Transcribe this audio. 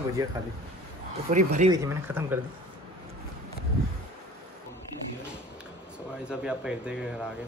भुजिया खा ली, तो पूरी भरी हुई थी, मैंने ख़त्म कर दी। सो गाइस अभी आप हृदय के घर आ गए।